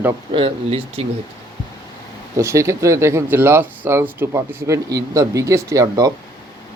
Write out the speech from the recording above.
Listing হইতো। তো সেই ক্ষেত্রে দেখেন যে last chance to participate in the biggest airdrop.